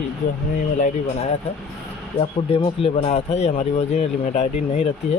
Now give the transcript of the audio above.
जो हमने email ID बनाया था ये आपको डेमो के लिए बनाया था, ये हमारी original email ID नहीं रहती है।